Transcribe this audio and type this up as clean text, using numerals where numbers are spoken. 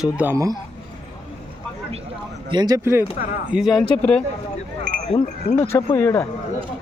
చూద్దాము. ఏం చెప్పిరే ఇది? ఏం చెప్పిరే? ఉండు, చెప్పు ఈడ.